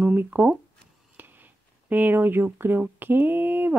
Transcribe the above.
Pero yo creo que